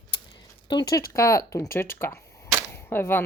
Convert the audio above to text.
Tuńczyczka, tuńczyczka. Ewa.